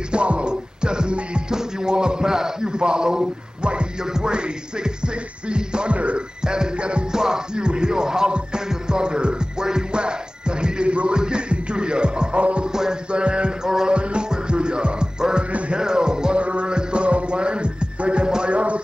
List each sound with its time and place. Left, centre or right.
0.1 s music: right
1.5 s a man's voice: right
4.1 s music: right
5.9 s speech: right
6.4 s music: right
6.8 s music: right
7.1 s music: right
13.1 s mantra: right
13.7 s music: right
13.9 s music: right
16.3 s music: right